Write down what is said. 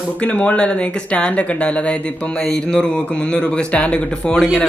ബുക്കിന്റെ മുകളിലല്ല നിങ്ങൾക്ക് സ്റ്റാൻഡ് ഒക്കെ ഉണ്ടാവില്ല. അതായത് ഇപ്പം 200 രൂപക്ക് 300 രൂപക്ക് സ്റ്റാൻഡ് ഒക്കെ ഇട്ട് ഫോൺ ഇങ്ങനെ.